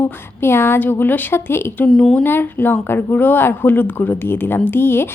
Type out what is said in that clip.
পেঁয়াজ ওগুলোর সাথে একটু নুন আর লঙ্কার গুঁড়ো আর হলুদ গুঁড়ো দিয়ে দিলাম। দিয়ে